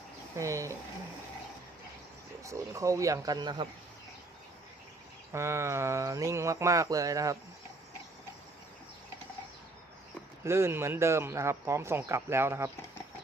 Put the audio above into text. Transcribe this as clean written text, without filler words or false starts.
นี่ ศูนย์ข้อเหวี่ยงกันนะครับ นิ่งมากๆเลยนะครับ ลื่นเหมือนเดิมนะครับ พร้อมส่งกลับแล้วนะครับ